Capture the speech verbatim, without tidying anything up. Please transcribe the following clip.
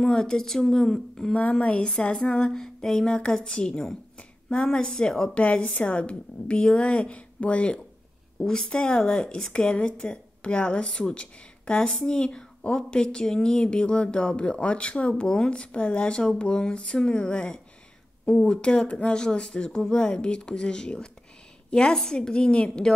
Moj otac umro, mama je saznala da ima karcinom. Mama se operisala, bila je bolje, ustajala iz kreveta, prala suđe. Kasnije opet joj nije bilo dobro, otišla je u bolnicu pa je ležala u bolnici, umrla je u utorak, nažalost izgubila je bitku za život. Ja se brinem.